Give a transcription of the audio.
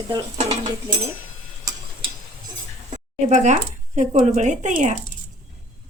तळून घेतलेले. हे बघा, हे कोलगळे तयार.